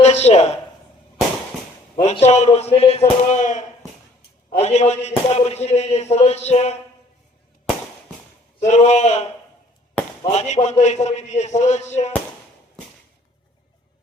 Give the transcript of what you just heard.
सदस्य, मंचावर बसलेले सर्व आजी माजी जिल्हा परिषदेचे सदस्य, सर्व माजी पंचायत समितीचे सदस्य.